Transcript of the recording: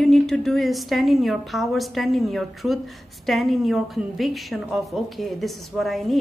You need to do is stand in your power, stand in your truth, stand in your conviction of, okay, this is what I need.